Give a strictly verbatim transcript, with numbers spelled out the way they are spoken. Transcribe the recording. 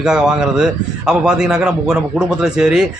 வாங்குறது. அப்போ பார்த்தீங்கன்னாக்கா நம்ம நம்ம குடும்பத்தில் சரி.